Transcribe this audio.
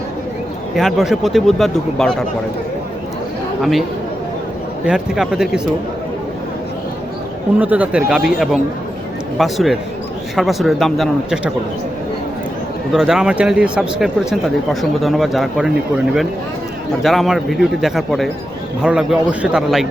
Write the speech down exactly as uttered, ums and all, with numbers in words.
এই হাট বসে প্রতি বুধবার দুপুর বারোটার পরে। আমি এই হাট থেকে আপনাদের কিছু উন্নত জাতের গাভী এবং বাছুরের, ষাঁড় বাছুরের দাম জানানোর চেষ্টা করব। বন্ধুরা, যারা আমার চ্যানেলটি সাবস্ক্রাইব করেছেন তাদেরকে অসংখ্য ধন্যবাদ, যারা করেননি করে নেবেন। আর যারা আমার ভিডিওটি দেখার পরে ভালো লাগবে অবশ্যই তারা লাইক।